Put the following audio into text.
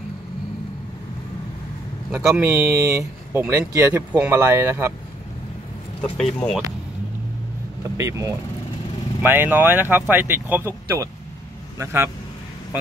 แล้วก็มีปุ่มเล่นเกียร์ที่พวงมาลัยนะครับ speed mode ไม่น้อยนะครับ ไฟติดครบทุกจุด นะครับ